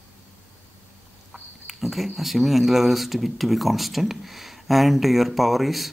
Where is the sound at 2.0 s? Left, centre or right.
Centre.